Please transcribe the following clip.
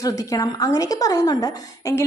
ശ്രദ്ധിക്കണം, അങ്ങനെയൊക്കെ പറയുന്നുണ്ട്. എങ്കിലും.